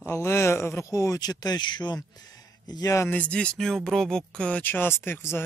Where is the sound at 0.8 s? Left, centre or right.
Left.